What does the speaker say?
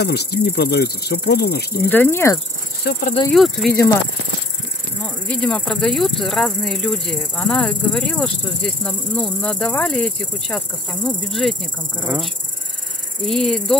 Рядом с ним не продаются. Все продано, что ли? Да нет, все продают, видимо. Ну, видимо, продают разные люди. Она говорила, что здесь, ну, надавали этих участков, там, ну, бюджетникам, короче. И до